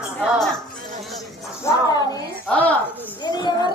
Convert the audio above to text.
నేను ఎవరు?